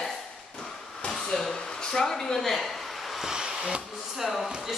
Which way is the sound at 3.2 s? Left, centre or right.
Centre.